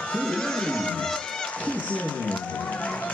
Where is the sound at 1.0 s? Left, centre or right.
Centre.